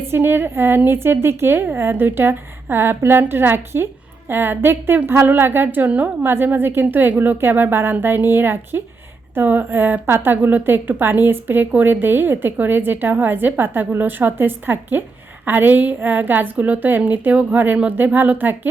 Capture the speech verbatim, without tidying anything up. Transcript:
বেসিনের নিচের দিকে দুইটা প্লান্ট রাখি দেখতে ভালো লাগার জন্য। মাঝে মাঝে কিন্তু এগুলোকে আবার বারান্দায় নিয়ে রাখি। তো পাতাগুলোতে একটু পানি স্প্রে করে দেই, এতে করে যেটা হয় যে পাতাগুলো সতেজ থাকে। আর এই গাছগুলো তো এমনিতেও ঘরের মধ্যে ভালো থাকে।